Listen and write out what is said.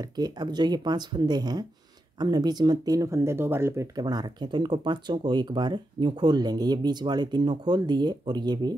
करके अब जो ये 5 फंदे हैं हमने बीच में 3 फंदे 2 बार लपेट के बना रखे हैं, तो इनको पांचों को एक बार यूँ खोल लेंगे। ये बीच वाले तीनों खोल दिए और ये भी।